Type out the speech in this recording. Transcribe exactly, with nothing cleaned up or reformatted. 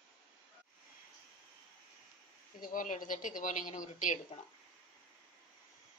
ഇതുപോലെ എടുത്തിട്ട് ഇതുപോലെ ഇങ്ങനെ ഉരുട്ടിയെടുക്കണം.